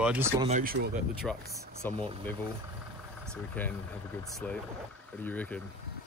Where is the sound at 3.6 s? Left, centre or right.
Centre.